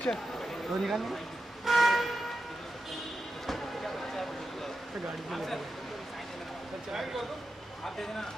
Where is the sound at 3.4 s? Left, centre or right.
Centre.